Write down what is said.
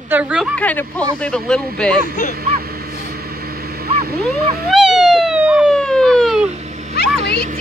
The roof kind of pulled it a little bit. Woo! Hi, sweetie.